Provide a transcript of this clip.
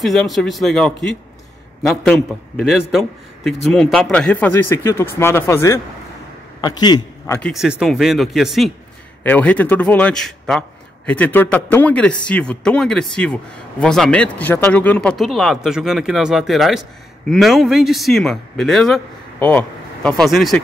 Fizeram um serviço legal aqui na tampa, beleza? Então tem que desmontar para refazer isso aqui, eu tô acostumado a fazer. Aqui que vocês estão vendo aqui assim, é o retentor do volante, tá? O retentor tá tão agressivo, tão agressivo o vazamento que já tá jogando para todo lado, tá jogando aqui nas laterais, não vem de cima, beleza? Ó, tá fazendo isso aqui.